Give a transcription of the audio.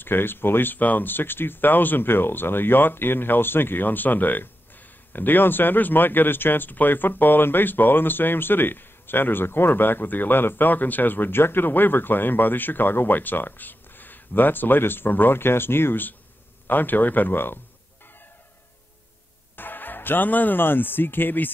Case, police found 60,000 pills on a yacht in Helsinki on Sunday. And Deion Sanders might get his chance to play football and baseball in the same city. Sanders, a cornerback with the Atlanta Falcons, has rejected a waiver claim by the Chicago White Sox. That's the latest from Broadcast News. I'm Terry Pedwell. John Lennon on CKBC.